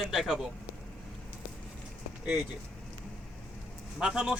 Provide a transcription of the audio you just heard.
দেখাবো। এই যে মাথা নষ্ট।